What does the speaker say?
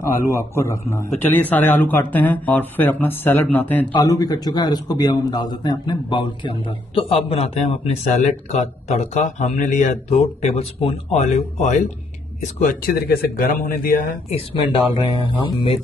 आलू आपको रखना है। तो चलिए सारे आलू काटते हैं और फिर अपना सैलेड बनाते हैं। आलू भी कट चुका है और इसको भी हम डाल देते हैं अपने बाउल के अंदर। तो अब बनाते हैं हम अपने सैलेड का तड़का। हमने लिया है 2 tablespoon olive oil. इसको अच्छी तरीके से गर्म होने दिया है। इसमें डाल रहे हैं हम।